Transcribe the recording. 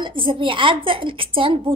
Zerriɛa d lkettan.